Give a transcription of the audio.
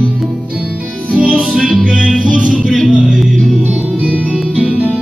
Fosse quem fosse o primeiro.